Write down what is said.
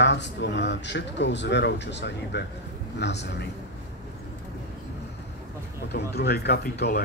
Vtáctvom a nad všetkou zverou, čo sa hýbe na zemi. Potom v druhej kapitole.